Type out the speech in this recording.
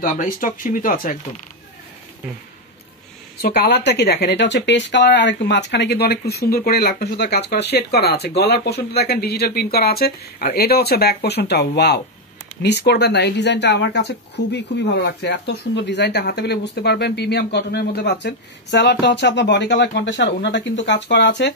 আমরা স্টক সীমিত আছে একদম। সো কালারটা কি দেখেন, এটা হচ্ছে পেস্ট কালার, আর একটু মাঝখানে কিন্তু অনেক খুব সুন্দর করে লাকনো সুতার কাজ করা, শেড করা আছে। গলার পোর্শনটা দেখেন ডিজিটাল প্রিন্ট করা আছে, আর এটা হচ্ছে ব্যাক পোর্শনটা। ওয়াও, মিস করবেন না, এই ডিজাইনটা আমার কাছে খুবই খুবই ভালো লাগছে। এত সুন্দর ডিজাইনটা হাতে পেলে বুঝতে পারবেন, প্রিমিয়াম কটনের মধ্যে পাচ্ছেন। সালোয়ারটা হচ্ছে আপনার body colour contrast, আর ওনাটা কিন্তু কাজ করা আছে।